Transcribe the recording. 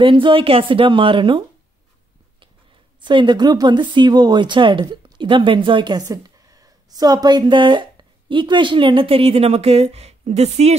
Benzoic ஆசிடாக மாறணும். So இந்த group வந்து COOH ஆகிடுது. இதுதான் benzoic acid. So அப்போ இந்த ஈக்குவேஷன் என்ன தெரியுது நமக்கு? இந்த CH